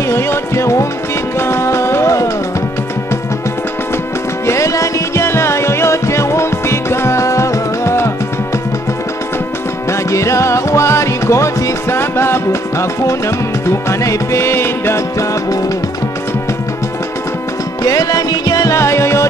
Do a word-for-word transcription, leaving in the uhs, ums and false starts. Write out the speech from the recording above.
Yoyote humfika. Jela ni jela, yoyote humfika. Na jeraha warikosi sababu, hakuna mtu anayependa tabu. Jela ni jela, yoyote.